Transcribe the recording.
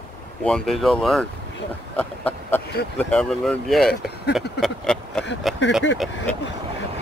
One day they'll learn. They haven't learned yet.